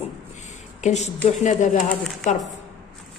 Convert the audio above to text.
كنشدو حنا دابا هذا الطرف.